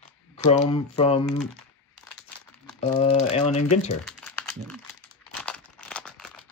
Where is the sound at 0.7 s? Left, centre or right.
Centre.